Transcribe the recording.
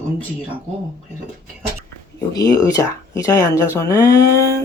움직이라고. 그래서 이렇게 해가지고 여기 의자에 앉아서는.